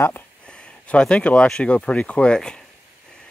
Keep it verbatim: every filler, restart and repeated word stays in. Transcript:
So I think it'll actually go pretty quick.